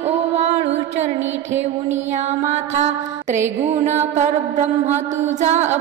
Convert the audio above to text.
ओवाळू चरणी ठेवून या माथा. त्रिगुण परब्रह्म तुझा.